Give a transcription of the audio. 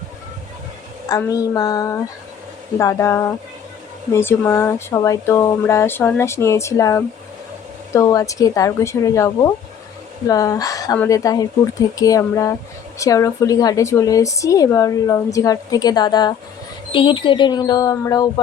আমি, মা, দাদা, মেজমা সবাই তো আমরা সন্ন্যাস নিয়েছিলাম। তো আজকে তারকেশ্বরে যাব। আমাদের তাহিরপুর থেকে আমরা শেওড়াফুলি ঘাটে চলে এসেছি। এবার লঞ্চ ঘাট থেকে দাদা টিকিট কেটে নিল। আমরা ওপার।